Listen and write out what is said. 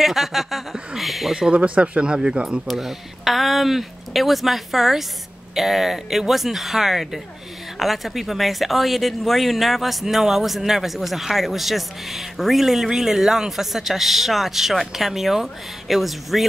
What sort of reception have you gotten for that? It was my first. It wasn't hard. A lot of people may say, oh, you didn't, were you nervous? No, I wasn't nervous. It wasn't hard. It was just really, really long for such a short, short cameo. It was really